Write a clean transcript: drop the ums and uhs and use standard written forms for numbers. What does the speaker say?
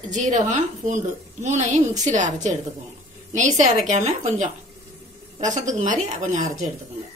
ஜீரகம், பூண்டு மூணையும் மிக்சியில் அரைச்சி எடுத்துக்குவோம். நெய்ஸாக அரைக்காமல் கொஞ்சம் ரசத்துக்கு மாதிரி கொஞ்சம் அரைச்சி எடுத்துக்கோங்க.